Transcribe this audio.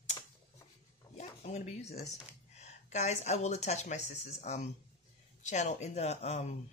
Yeah, I'm going to be using this. Guys, I will attach my sister's channel in the